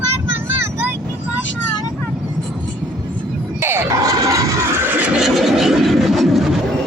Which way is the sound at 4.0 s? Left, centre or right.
Right.